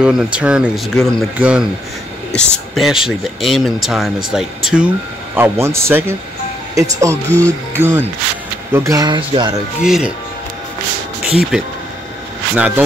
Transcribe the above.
On the turning, it's good on the gun, especially the aiming time is like 2 or 1 second. It's a good gun. You guys gotta get it. Keep it. Now don't.